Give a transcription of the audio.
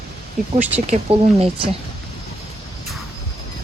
І кущики полуниці.